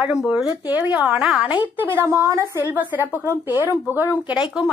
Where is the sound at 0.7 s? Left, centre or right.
Centre; by 2.6 s right.